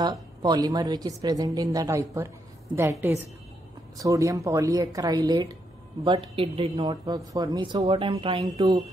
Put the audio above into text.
Polymer which is present in the diaper, that is sodium polyacrylate, but it did not work for me. So what I'm trying to